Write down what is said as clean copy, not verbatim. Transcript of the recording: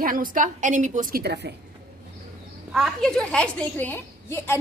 ध्यान उसका enemy post की तरफ है। आप ये जो हैश देख रहे हैं, ये।